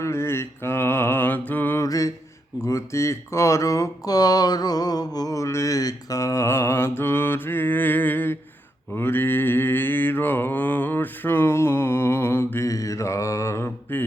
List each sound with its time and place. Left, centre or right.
0.0 s mantra: left
1.8 s mantra: left
2.6 s speech: left
9.0 s mantra: left